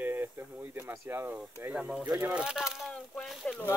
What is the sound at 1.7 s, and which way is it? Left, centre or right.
Speech, centre.